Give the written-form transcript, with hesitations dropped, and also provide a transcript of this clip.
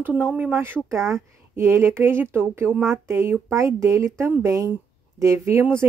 Não me machucar, e ele acreditou que eu matei o pai dele também. Devíamos.